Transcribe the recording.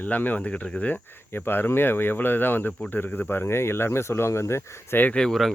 எல்லாமே வந்துக்கிட்டு இருக்குது. இப்போ அருமையாக எவ்வளோ இதாக வந்து பூட்டு இருக்குது பாருங்கள். எல்லாருமே சொல்லுவாங்க வந்து செயற்கை உரங்கள்.